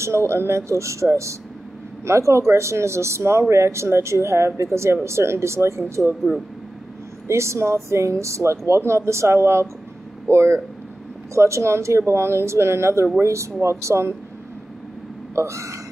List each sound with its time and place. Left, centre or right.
0.0 s speech: right
7.2 s speech: right
11.3 s speech: right
15.3 s speech: right